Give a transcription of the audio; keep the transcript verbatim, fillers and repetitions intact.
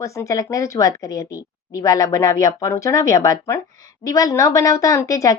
સંચાલકને રજૂઆત કરી હતી. દિવાલા બનાવી આપવાનું જણાવ્યા બાદ પણ દિવાલ ન બનાવતા અંતે.